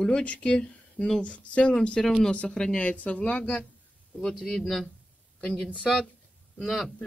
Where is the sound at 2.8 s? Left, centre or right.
Left.